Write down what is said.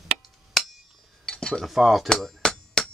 Putting a file to it.